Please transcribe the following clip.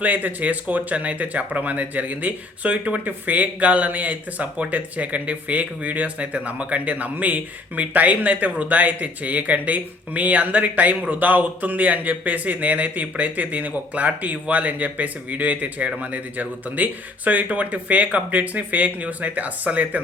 అయితే చేసుకోవచ్చు అని అయితే చెప్పడం అనేది జరిగింది. సో ఇటువంటి ఫేక్ గాలని అయితే సపోర్ట్ అయితే చేయకండి, ఫేక్ వీడియోస్ని అయితే నమ్మకండి, నమ్మి మీ టైంని అయితే వృధా అయితే చేయకండి. మీ అందరి టైం వృధా అవుతుంది అని చెప్పేసి నేనైతే ఇప్పుడైతే దీనికి ఒక క్లారిటీ ఇవ్వాలి అని చెప్పేసి వీడియో అయితే చేయడం అనేది జరుగుతుంది. సో ఇటువంటి ఫేక్ అప్డేట్స్ని, ఫేక్ న్యూస్ని అయితే అస్సలైతే